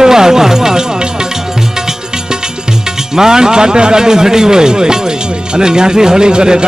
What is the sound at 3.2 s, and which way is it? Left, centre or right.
Speech, right.